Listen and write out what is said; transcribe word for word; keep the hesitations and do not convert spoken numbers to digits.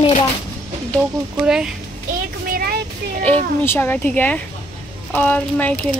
मेरा दो कुरकुरे, एक मेरा, एक तेरा, एक मीशा का, ठीक है। और मैं।